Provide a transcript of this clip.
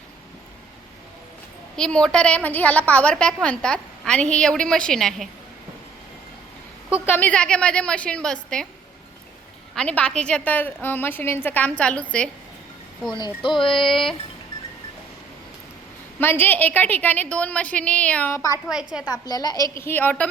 ही motor आहे, म्हणजे ह्याला पॉवर पॅक म्हणतात आणि ही एवढी मशीन आहे. खूप कमी जागेमध्ये मशीन बसते आणि बाकीचे आता मशिनींचं काम चालूच आहे. फोन येतोय. म्हणजे एका ठिकाणी दोन मशिनी पाठवायच्या आहेत आपल्याला. एक ही ऑटो.